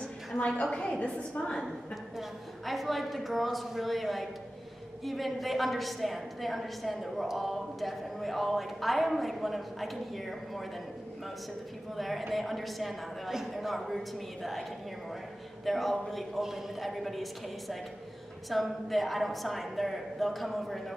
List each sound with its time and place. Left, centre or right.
0.6 s a woman's voice: centre
2.1 s a woman's voice: centre
12.0 s a woman's voice: centre
15.6 s a woman's voice: centre